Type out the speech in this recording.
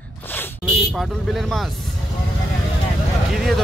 পাটুল বিলের মাছ কি দিয়ে?